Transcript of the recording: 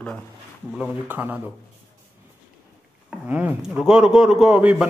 बोलो मुझे खाना दो। रुको रुको रुको, अभी।